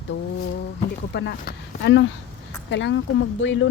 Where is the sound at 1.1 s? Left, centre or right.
Left.